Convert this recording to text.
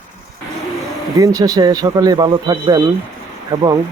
দিন শেষে সকলেই ভালো থাকবেন এবং।